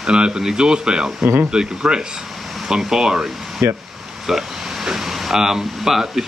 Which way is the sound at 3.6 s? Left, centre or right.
Right.